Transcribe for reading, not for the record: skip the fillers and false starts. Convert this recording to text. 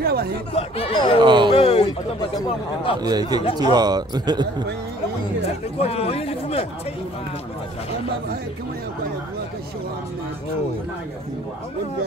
Oh. Yeah, he kicked it too hard.